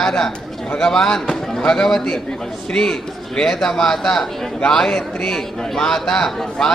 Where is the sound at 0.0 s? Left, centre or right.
Centre.